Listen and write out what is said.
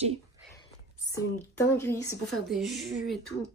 C'est une dinguerie, c'est pour faire des jus et tout.